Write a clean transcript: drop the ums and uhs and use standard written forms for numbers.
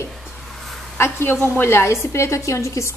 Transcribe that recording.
Aqui eu vou molhar esse preto aqui onde que